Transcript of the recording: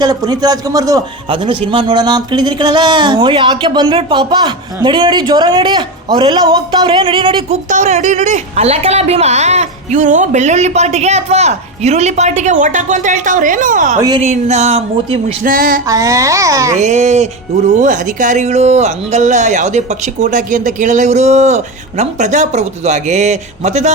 ಪುನೀತ್ ರಾಜ್ಕುಮಾರ್ದು, ಅದನ್ನು ಸಿನಿಮಾ ನೋಡೋಣ ಅಂದ್ಕೊಂಡಿದ್ದೀನಿ ಕಣಲ್ಲ. ಓ, ಯಾಕೆ ಬಂದ್ಬಿಟ್ ಪಾಪ. ನಡಿ ನಡಿ, ಜೋರ ನಡಿ. ಅವರೆಲ್ಲ ಹೋಗ್ತಾವ್ರೆ, ನಡಿ ನಡಿ, ಕೂಗ್ತಾವ್ರೆ, ನಡಿ ನಡಿ. ಅಲ್ಲಕಲ್ಲ ಭೀಮಾ, ಇವರು ಬೆಳ್ಳುಳ್ಳಿ ಪಾರ್ಟಿಗೆ ಅಥವಾ ಈರುಳ್ಳಿ ಪಾರ್ಟಿಗೆ ಓಟ್ ಹಾಕು ಅಂತ ಹೇಳ್ತಾವ್ರೇನು? ಅಯ್ಯೋ ನಿನ್ನ ಮೂತಿ ಮುಷ್ಣ. ಏ, ಇವರು ಅಧಿಕಾರಿಗಳು ಹಂಗಲ್ಲ, ಯಾವುದೇ ಪಕ್ಷಕ್ಕೆ ಓಟ್ ಹಾಕಿ ಅಂತ ಕೇಳಲ್ಲ ಇವರು. ನಮ್ಮ ಪ್ರಜಾಪ್ರಭುತ್ವದ ಹಾಗೆ ಮತದಾನ.